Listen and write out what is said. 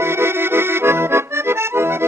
(no speech)